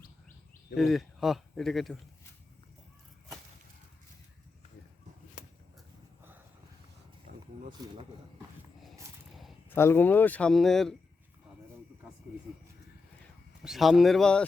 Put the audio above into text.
এই যে হ্যাঁ, এটা কেটে ফেল। চাল কুমড়ো সামনের কাজ করেছি। সামনের বা।